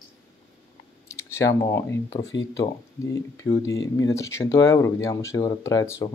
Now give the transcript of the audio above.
Siamo in profitto di più di 1300 euro, vediamo se ora il prezzo.